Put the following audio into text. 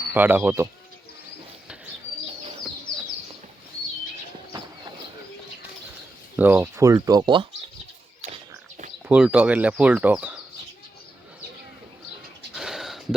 પાડા હોતો. જો ફૂલ ટોક હો, ફૂલ ટોક એટલે ફૂલ ટોક.